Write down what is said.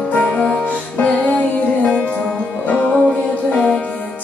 내일은 또 오게 되겠지.